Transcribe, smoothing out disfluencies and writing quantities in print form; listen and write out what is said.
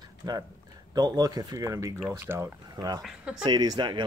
Don't look if you're going to be grossed out. Well, Sadie's not going to.